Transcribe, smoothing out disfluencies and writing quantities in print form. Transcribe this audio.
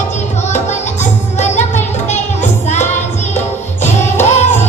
ढोबल अस्वल म्हणते हसाजी. ए हे.